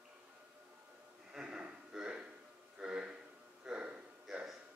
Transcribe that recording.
Good, good, good. Yes.